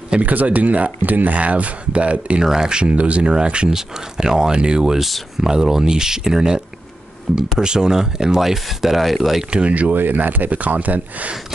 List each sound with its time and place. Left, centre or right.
0.2 s speech: right
2.4 s speech: centre
2.8 s speech: right
8.4 s speech: centre
9.5 s speech: right
10.1 s speech: right